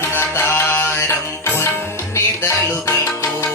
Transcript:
താരം പൊന്നിതളുകൾ.